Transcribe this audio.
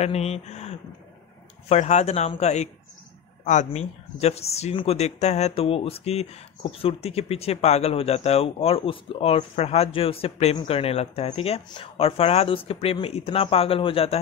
नहीं, फरहाद नाम का एक आदमी जब शीरीन को देखता है तो वो उसकी खूबसूरती के पीछे पागल हो जाता है और फरहाद जो है उससे प्रेम करने लगता है, ठीक है। और फरहाद उसके प्रेम में इतना पागल हो जाता।